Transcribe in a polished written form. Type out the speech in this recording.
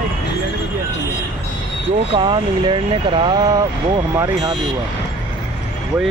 England में भी ऐसे ही है। जो काम इंग्लैंड ने करा वो हमारे यहाँ भी हुआ। वही।